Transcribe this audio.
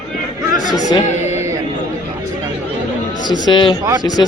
Cisse, Cisse, Cisse.